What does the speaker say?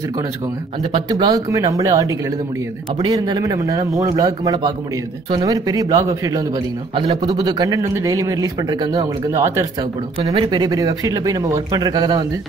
இருக்கோம்னு வச்சுக்கோங்க. அந்த 10 பிளாகுக்குமே நம்மளே ஆர்டிகல் எழுத முடியாது. அப்படியே இருந்தாலுமே நம்மளால 3 பிளாக்கு மேல பார்க்க முடியாது. ஸோ அந்த மாதிரி பெரிய பிளாக் வெப்சைட்ல வந்து பாத்தீங்கன்னா அதுல புது புது கண்டென்ட் வந்து டெய்லியுமே ரிலீஸ் பண்றதுக்கு வந்து அவங்களுக்கு வந்து ஆத்தர்ஸ் தேவைப்படும். ஸோ இந்த மாதிரி பெரிய பெரிய வெப்சைட்ல போய் நம்ம ஒர்க் பண்றதுக்காக தான் வந்து